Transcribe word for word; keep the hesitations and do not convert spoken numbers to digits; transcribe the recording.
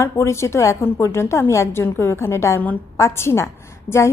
পরিচিত এখন পর্যন্ত আমি একজনকে ওখানে ডায়মন্ড পাচ্ছি না। যাই।